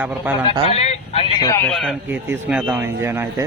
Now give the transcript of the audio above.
50 రూపాయలు అంట. సో ప్రస్తుతానికి తీసుకునేద్దాం ఇంజన్ అయితే.